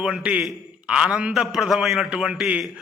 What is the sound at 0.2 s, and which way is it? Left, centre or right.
A man's voice, centre.